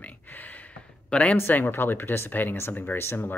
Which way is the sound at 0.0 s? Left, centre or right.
Left.